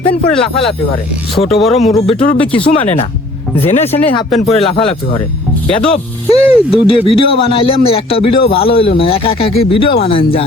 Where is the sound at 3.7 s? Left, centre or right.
Left.